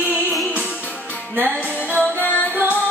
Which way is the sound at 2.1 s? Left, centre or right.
Left.